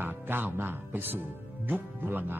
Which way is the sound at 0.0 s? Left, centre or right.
Right.